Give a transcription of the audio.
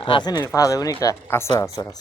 আছে নি পাওয়া যাবে একটা? আছে আছে আছে।